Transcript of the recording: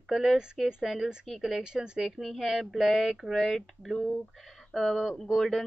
Colours के sandals की collections देखनी है। Black, red, blue, golden.